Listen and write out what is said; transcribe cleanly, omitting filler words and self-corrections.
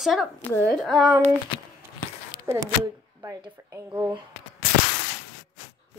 Set up good. I'm gonna do it by a different angle.